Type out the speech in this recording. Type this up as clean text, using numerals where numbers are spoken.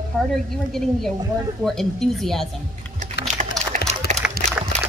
Carter, you are getting the award for enthusiasm.